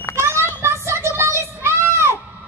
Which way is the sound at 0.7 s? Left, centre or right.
Right.